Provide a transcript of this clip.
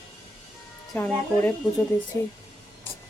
চান করে পুজো দিচ্ছি।